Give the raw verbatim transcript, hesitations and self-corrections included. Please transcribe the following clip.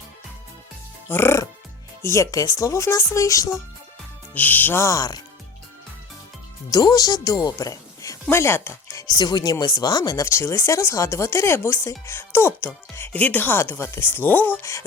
Р. Яке слово в нас вийшло? Жар. Дуже добре. Малята, сьогодні ми з вами навчилися розгадувати ребуси, тобто відгадувати слово.